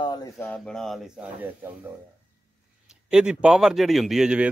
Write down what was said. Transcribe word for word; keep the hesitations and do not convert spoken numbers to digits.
لیساں، بنا لیساں جے چلدا ہویا۔ ایہدی پاور جیہڑی ہوندی ہے جاوید۔